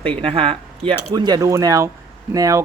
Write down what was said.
ตินะฮะคุณอย่าดูแนว